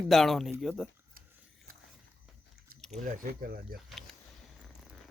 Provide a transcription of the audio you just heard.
દાણો નહીં ગયો તો. ઓલા શેકેલા દેખાય.